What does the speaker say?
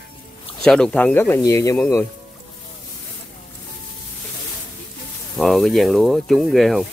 Sâu đục thân rất là nhiều nha mọi người. Cái vàng lúa trúng ghê không?